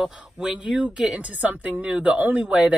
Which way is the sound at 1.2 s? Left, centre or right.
Right.